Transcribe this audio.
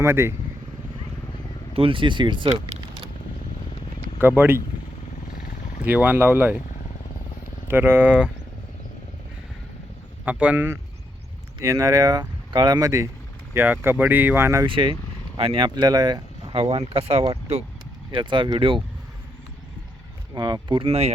मध्ये तुलसी सीडचं कबड्डी हे वाण लावलं आहे. तर आपण येणाऱ्या काळामध्ये या कबड्डी वाहनाविषयी आणि आपल्याला हा वाण कसा वाटतो याचा व्हिडिओ पूर्ण.